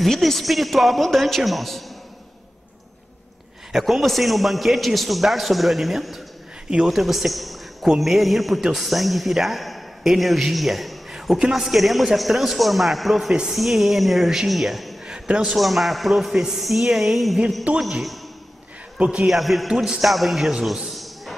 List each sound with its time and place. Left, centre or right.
0.0 s a man's voice: centre
3.7 s a man's voice: centre
15.0 s a sound: centre
15.5 s a man's voice: centre
18.9 s a man's voice: right
19.2 s a man's voice: centre
19.7 s a man's voice: centre